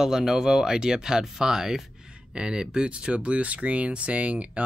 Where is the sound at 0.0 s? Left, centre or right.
Centre.